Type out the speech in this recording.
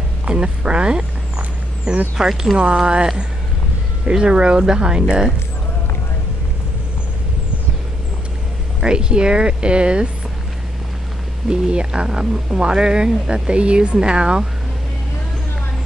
In the front, in the parking lot, there's a road behind us. Right here is the water that they use now.